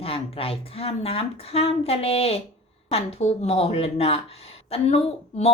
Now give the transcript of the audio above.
ทางไกลข้ามน้ำข้ามทะเล พันธุมรณะตนุม